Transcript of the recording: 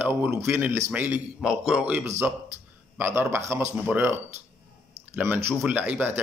الأول وفين الإسماعيلي موقعه إيه بالظبط بعد 4 5 مباريات، لما نشوف اللعيبة.